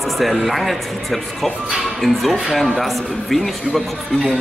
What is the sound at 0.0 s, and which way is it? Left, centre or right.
A man's voice, centre.